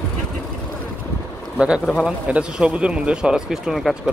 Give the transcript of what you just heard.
বেকা করে ফেলান। এটা হচ্ছে সবুজের মধ্যে স্বরাজ স্টোনের কাজ করা।